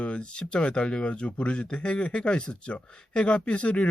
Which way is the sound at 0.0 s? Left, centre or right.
Left.